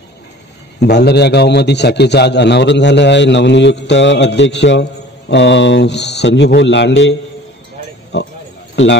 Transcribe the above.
भालर या गावामध्ये शाखेचं आज अनावरण झालं आहे. नवनियुक्त अध्यक्ष संजूभाऊ लांडे.